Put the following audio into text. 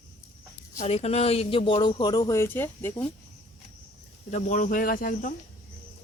আর এখানে এই যে বড় বড় হয়েছে, দেখুন এটা বড় হয়ে গেছে একদম।